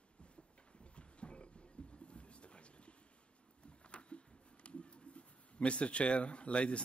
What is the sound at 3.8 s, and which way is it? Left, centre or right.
Speech, left.